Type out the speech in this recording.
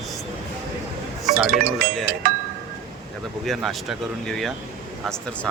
9:30 झाले आहेत. आता बघूया, नाश्ता करून घेऊया. आज तर.